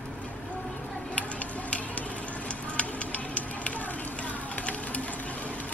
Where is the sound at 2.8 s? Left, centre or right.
Left.